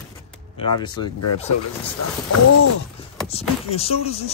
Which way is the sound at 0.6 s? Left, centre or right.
Centre.